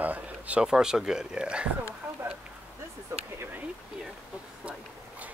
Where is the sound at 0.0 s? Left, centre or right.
Right.